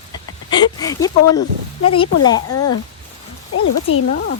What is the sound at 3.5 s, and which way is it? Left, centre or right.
Speech, left.